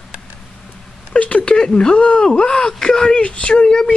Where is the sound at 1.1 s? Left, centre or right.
Left.